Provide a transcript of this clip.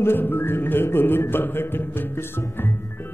Never, never look back in anger. So.